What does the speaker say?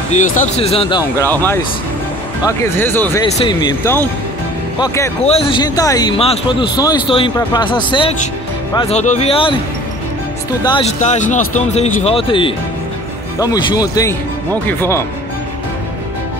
Deus, tá precisando dar um grau, mas ó que eles resolver isso aí mesmo. Então, qualquer coisa a gente tá aí. Marcos Produções, estou indo pra Praça 7, Praça Rodoviária. Estudar de tarde, nós estamos aí de volta aí. Tamo junto, hein? Vamos que vamos.